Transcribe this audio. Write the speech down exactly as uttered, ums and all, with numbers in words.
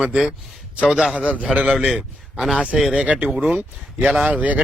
मध्ये चौदा हजार झाडं लावले आणि असे रेगाटी उडून याला रेगाटी.